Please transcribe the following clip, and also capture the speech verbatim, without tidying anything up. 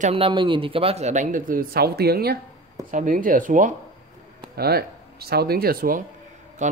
Trăm năm mươi nghìn thì các bác sẽ đánh được từ sáu tiếng nhé, sáu tiếng trở xuống. Đấy, sáu tiếng trở xuống.